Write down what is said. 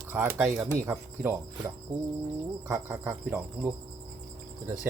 ขาไก่ก็มีครับพี่น้อง พุ้นน่ะ ปู๊ คักคักคักพี่น้อง ดู เป็นตาแซ่บ